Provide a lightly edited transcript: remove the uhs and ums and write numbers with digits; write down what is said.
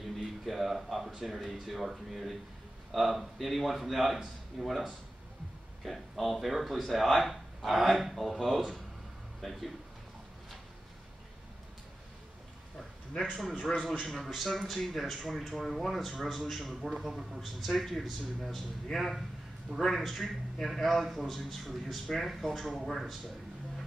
Unique opportunity to our community. Anyone from the audience? Anyone else? Okay, all in favor, please say aye. Aye. All opposed? Thank you. All right, the next one is resolution number 17-2021. It's a resolution of the Board of Public Works and Safety of the City of Madison, Indiana, regarding the street and alley closings for the Hispanic Cultural Awareness Day.